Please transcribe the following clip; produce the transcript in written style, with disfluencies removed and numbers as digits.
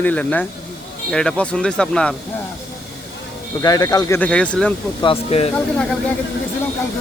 নিলেন না? গাড়িটা পছন্দ হয়েছে আপনার? তো গাড়িটা কালকে দেখে গেছিলেন তো আজকে? কালকে না, কালকে আগে গেছিলাম, কালকে।